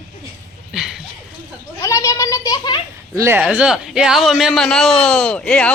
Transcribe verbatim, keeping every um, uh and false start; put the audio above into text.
ઓલા મહેમાનને દેખાય. લે જો, એ આવો મહેમાન આવો, એ આવો.